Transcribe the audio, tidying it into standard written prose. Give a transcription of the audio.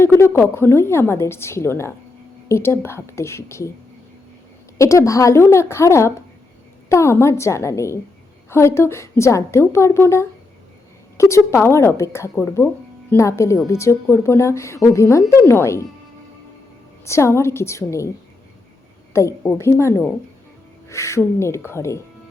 এগুলো কখনোই আমাদের ছিল না, এটা ভাবতে শিখি। এটা ভালো না খারাপ তা আমার জানা নেই, হয়তো জানতেও পারবো না। কিছু পাওয়ার অপেক্ষা করব, না পেলে অভিযোগ করব না, অভিমান তো নয়। চাওয়ার কিছু নেই, তাই অভিমানও শূন্যের ঘরে।